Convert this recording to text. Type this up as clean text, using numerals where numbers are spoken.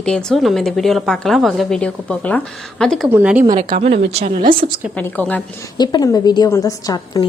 டீட்டெயில்ஸும் நம்ம இந்த வீடியோவில் பார்க்கலாம். வாங்க வீடியோக்கு போகலாம். அதுக்கு முன்னாடி மறக்காமல் நம்ம சேனலை சப்ஸ்கிரைப் பண்ணிக்கோங்க. இப்போ நம்ம வீடியோ வந்து ஸ்டார்ட் பண்ணி.